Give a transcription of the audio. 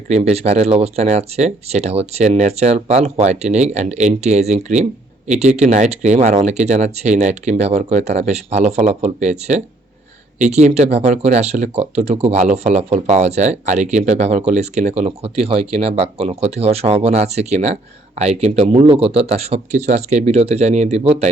Cream বেশ viral অবস্থানে আছে, সেটা হচ্ছে natural pearl whitening and anti ageing cream. এটি একটি নাইট ক্রিম, আর অনেকে জানাচ্ছে এই নাইট ক্রিম ব্যবহার করে তারা বেশ ভালো ফলাফল পেয়েছে। এই ক্রিমটা ব্যবহার করে আসলে কতটুকু ভালো ফলাফল পাওয়া যায়, আর এই ক্রিমটা ব্যবহার করলে স্কিনে কোনো ক্ষতি হয় কিনা বা কোনো ক্ষতি হওয়ার সম্ভাবনা আছে কিনা, আর এই ক্রিমটার মূল্য কত, তা সব কিছু আজকে এই ভিডিওতে জানিয়ে দিব। তাই।